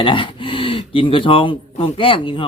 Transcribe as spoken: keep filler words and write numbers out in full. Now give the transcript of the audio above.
นะ กินกระชองกองแก้มกิน.